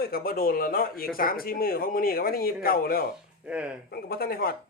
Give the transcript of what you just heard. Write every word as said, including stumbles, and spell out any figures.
ยก็บ่โดนแล้วเนาะอีก สามสี่มื้อของมื้อนี้ก็วันที่ยี่สิบเก้าแล้ว เออ มันก็บ่ทันได้ฮอด